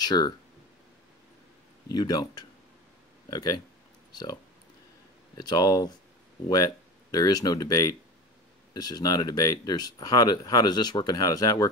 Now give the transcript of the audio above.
Sure. You don't. Okay? So it's all wet. There is no debate. This is not a debate. There's how does this work and how does that work?